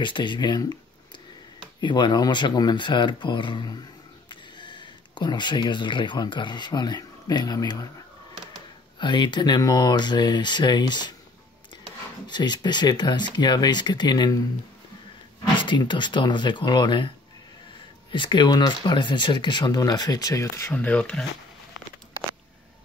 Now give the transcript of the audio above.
Estéis bien. Y bueno, vamos a comenzar con los sellos del rey Juan Carlos, ¿vale? Venga, amigos. Ahí tenemos seis pesetas. Ya veis que tienen distintos tonos de color, ¿eh? Es que unos parecen ser que son de una fecha y otros son de otra.